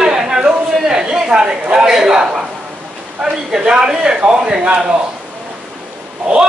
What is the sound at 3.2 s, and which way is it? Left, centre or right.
A man's voice, centre.